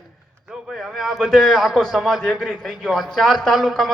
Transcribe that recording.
જો ભાઈ, હવે આ બધે આખો સમાજ એગ્રી થઈ ગયો. આ ચાર તાલુકામાં.